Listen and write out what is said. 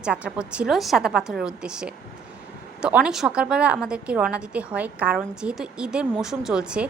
যাত্রাপথ ছিল সাদা পাথরের উদ্দেশ্যে। তো অনেক সকালবেলা আমাদেরকে রওনা দিতে হয়, কারণ যেহেতু ঈদের মৌসুম চলছে।